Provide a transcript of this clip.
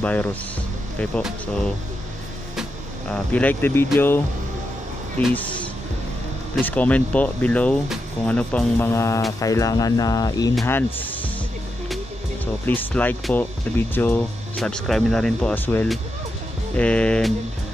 Virus. Okay po, so if you like the video, please comment po below kung ano pang mga kailangan na i-enhance. So please like po the video, subscribe na rin po as well, and